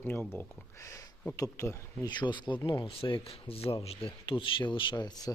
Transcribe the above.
Боку. Ну, тобто нічого складного, все як завжди. Тут ще лишається.